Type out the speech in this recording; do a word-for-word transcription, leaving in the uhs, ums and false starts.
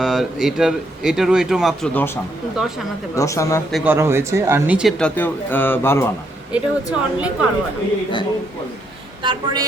আর এটার এটারও এটাও মাত্র দশ আনা। দশ আনাতে। দশ আনাতে করা হয়েছে। আর নিচেরটাতেও বারো আনা। এটা হচ্ছে অনলি বারো আনা। হ্যাঁ। তারপরে।